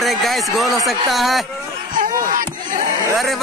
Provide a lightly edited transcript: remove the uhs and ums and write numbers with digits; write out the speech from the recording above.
अरे गाइस गोल हो सकता है। अरे।